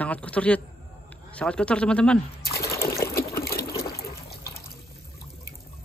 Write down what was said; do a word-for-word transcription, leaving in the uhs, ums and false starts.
Sangat kotor ya. Sangat kotor teman-teman.